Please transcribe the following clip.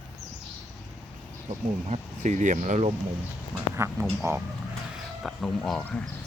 ลบมุมครับสี่เหลี่ยมแล้วลบมุมหักมุมออก ตัดมุมออกฮะ